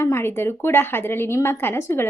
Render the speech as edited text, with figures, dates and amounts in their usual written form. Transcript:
ಮಾಡಿದರೂ ಕೂಡ ಅದರಲ್ಲಿ ನಿಮ್ಮ ಕನಸುಗಳು.